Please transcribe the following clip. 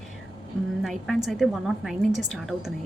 Night pants అయితే 109 నుంచే start అవుతున్నాయి.